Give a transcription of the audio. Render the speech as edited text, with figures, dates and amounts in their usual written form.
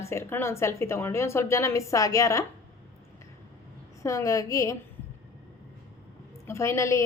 ಸೇರ್ಕೊಂಡು ಒಂದು ಸೆಲ್ಫಿ ತೊಗೊಂಡ್ವಿ. ಒಂದು ಸ್ವಲ್ಪ ಜನ ಮಿಸ್ ಆಗ್ಯಾರ. ಸೊ ಹಾಗಾಗಿ ಫೈನಲಿ.